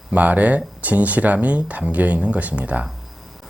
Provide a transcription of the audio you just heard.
말에 진실함이 담겨 있는 것입니다.